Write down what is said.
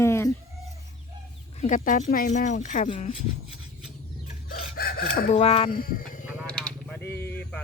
ม่น มันก็ตัดไม้มาบางคำกับบัวาน ปลาดาสบายดีปลา